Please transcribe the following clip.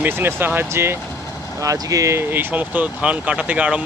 মেশিনের সাহায্যে আজকে এই সমস্ত ধান কাটা থেকে আরম্ভ।